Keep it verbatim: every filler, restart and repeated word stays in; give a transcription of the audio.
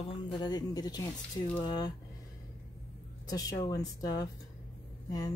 Them that I didn't get a chance to uh, to show and stuff. And